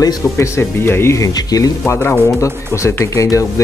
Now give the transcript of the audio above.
É isso que eu percebi aí, gente, que ele enquadra a onda. Você tem que ainda